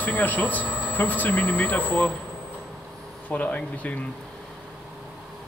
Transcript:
Fingerschutz, 15 mm vor der eigentlichen.